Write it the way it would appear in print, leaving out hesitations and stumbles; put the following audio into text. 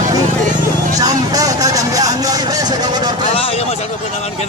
Sampai kadang dianggap. Alah, ieu mah.